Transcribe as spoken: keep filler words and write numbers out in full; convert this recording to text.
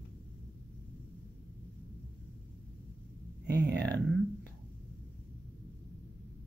And.